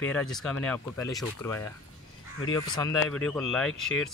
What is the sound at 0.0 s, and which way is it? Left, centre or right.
Speech, centre.